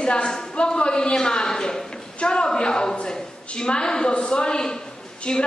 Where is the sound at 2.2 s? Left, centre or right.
Left.